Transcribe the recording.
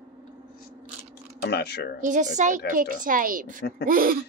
I'm not sure. He's a psychic type.